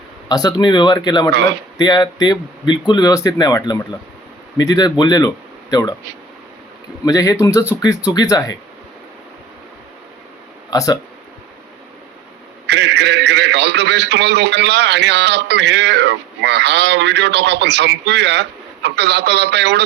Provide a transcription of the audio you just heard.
असं तुम्ही व्यवहार केला म्हटलं, ते ते बिलकुल व्यवस्थित नाही वाटलं म्हटलं. मी तिथे बोललेलो तेवढं, म्हणजे हे तुमचं चुकीचं आहे असं. Great, great, great. All the best तुम्हाला दोघांना. आणि आता आपण हा व्हिडिओ टॉक आपण संपवूया. फक्त जाता जाता एवढं.